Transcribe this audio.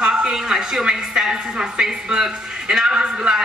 Talking, like she'll make statuses on Facebook, and I'll just be like,